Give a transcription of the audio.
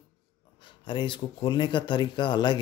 अरे इसको खोलने का तरीका अलग।